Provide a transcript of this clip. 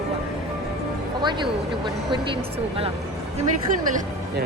เพราะว่าอยู่บนพื้นดินสูงอะเหรอยังไม่ได้ขึ้นไปเลย